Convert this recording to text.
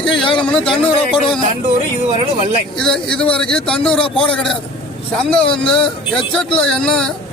7 மணி தண்டூரா போடுவாங்க. தண்டூர் இதுவரையிலும் வரலை. இது வரைக்கும் தண்டூரா போட கிடையாது. சந்தை வந்து ஹெட்செட்ல என்ன